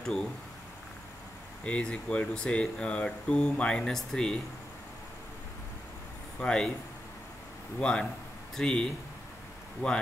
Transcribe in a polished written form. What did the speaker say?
To A is equal to say 2 minus 3 5 1 3 1.